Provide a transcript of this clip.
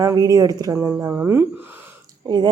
Video எடுத்துகிட்டு வந்திருந்தாங்க. இதை.